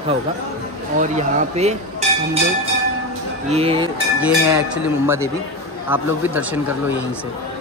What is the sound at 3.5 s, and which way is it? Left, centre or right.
A man's voice, centre.